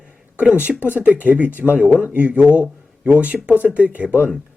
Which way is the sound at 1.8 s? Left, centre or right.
Right.